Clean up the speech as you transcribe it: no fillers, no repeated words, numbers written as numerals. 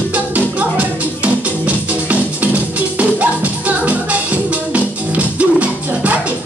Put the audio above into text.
You have to earn it.